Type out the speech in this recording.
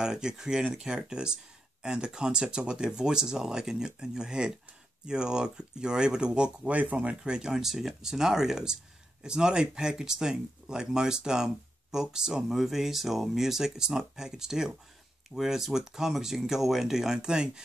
It. You're creating the characters and the concepts of what their voices are like in your head. You're able to walk away from it and create your own scenarios. It's not a packaged thing like most books or movies or music. It's not a packaged deal. Whereas with comics, you can go away and do your own thing.